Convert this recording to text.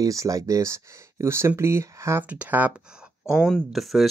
Like this. You simply have to tap on the first.